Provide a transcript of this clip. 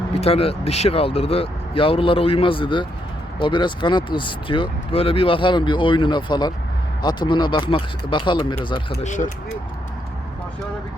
Bir tane dişi kaldırdı. Yavrulara uymaz dedi. O biraz kanat ısıtıyor. Böyle bir bakalım bir oyununa falan. Atımına bakalım biraz arkadaşlar. Aşağıda bir.